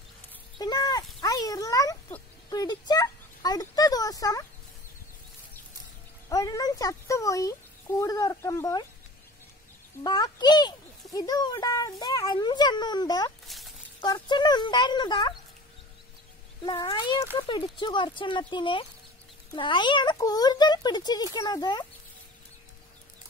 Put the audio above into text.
പിന്നെ ആ ഇർലാൻ പിടിച്ച അടുത്ത ദിവസം ഒരെണ്ണം ചത്തുപോയി കൂട് തുറക്കുമ്പോൾ. ബാക്കി ഇത് കൂടാതെ 5 എണ്ണം ഉണ്ട്. കുറച്ചെണ്ണം ഉണ്ടായിരുന്നതാ. നായയൊക്കെ പിടിച്ചു കുറച്ചെണ്ണത്തിന്. നായയാണ് കൂടുതൽ പിടിച്ചിരിക്കണത്.